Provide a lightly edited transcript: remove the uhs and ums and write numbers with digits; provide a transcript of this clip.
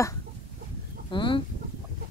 응?